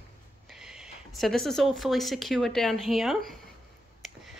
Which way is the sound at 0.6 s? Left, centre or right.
Centre.